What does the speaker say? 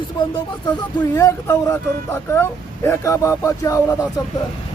बंदोबस्ताचा तू एक दौरा करून दाखव, एका बापाची अवलाद असेल तर.